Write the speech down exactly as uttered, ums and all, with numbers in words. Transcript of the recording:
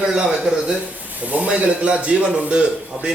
வைக்கிறது, பொம்மைகளுக்கெல்லாம் ஜீவன் உண்டு அப்படின்னு.